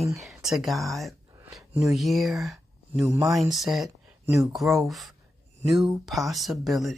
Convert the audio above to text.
To God. New year, new mindset, new growth, new possibility.